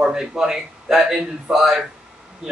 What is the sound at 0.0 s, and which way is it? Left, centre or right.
Speech, centre.